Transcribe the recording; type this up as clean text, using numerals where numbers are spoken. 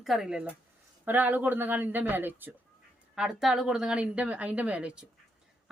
എനിക്കറിയില്ലല്ലോ. ഒരാൾ കൊടുന്നകാണ് എന്റെ മേലെ വെച്ചു, അടുത്ത ആൾ കൊടുന്നകാണ് അതിന്റെ മേലെ വെച്ചു.